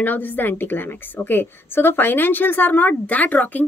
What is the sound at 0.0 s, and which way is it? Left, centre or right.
Speech, left.